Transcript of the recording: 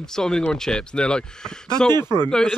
Salt and vinegar on chips, and they're like, That's different. No,